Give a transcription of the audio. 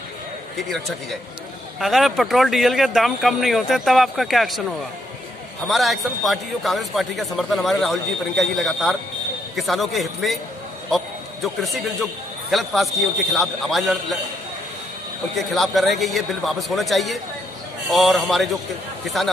की रक्षा की जाए। अगर पेट्रोल डीजल के दाम कम नहीं होते तब आपका क्या एक्शन होगा? हमारा एक्शन पार्टी जो कांग्रेस पार्टी का समर्थन हमारे राहुल जी, प्रियंका जी लगातार किसानों के हित में और जो कृषि बिल जो गलत पास किए उनके खिलाफ आवाज उनके खिलाफ कर रहे हैं कि ये बिल वापस होना चाहिए और हमारे जो किसान।